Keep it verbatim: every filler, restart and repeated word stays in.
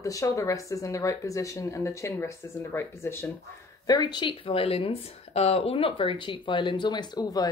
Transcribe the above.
The shoulder rest is in the right position and the chin rest is in the right position. Very cheap violins, uh, or not very cheap violins, almost all violins.